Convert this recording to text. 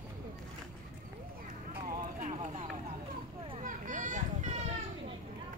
好，大好大好大。